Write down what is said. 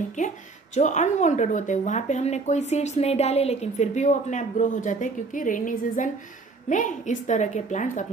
के जो अनवांटेड होते हैं वहाँ पे हमने कोई सीड्स नहीं डाले, लेकिन फिर भी वो अपने आप ग्रो हो जाते हैं, क्योंकि रेनी सीजन में इस तरह के प्लांट्स अपने।